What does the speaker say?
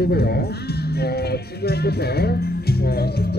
고요. 지금부터.